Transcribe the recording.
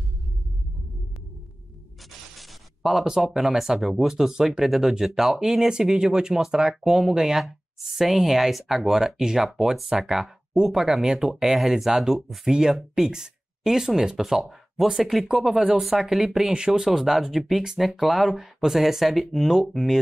Fala pessoal, meu nome é Sávio Augusto, sou empreendedor digital e nesse vídeo eu vou te mostrar como ganhar R$ 100 agora e já pode sacar. O pagamento é realizado via Pix. Isso mesmo, pessoal. Você clicou para fazer o saque ali, preencheu os seus dados de Pix, né? Claro, você recebe no mesmo